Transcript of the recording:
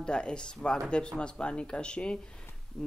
და ეს ვაგდებს მას პანიკაში.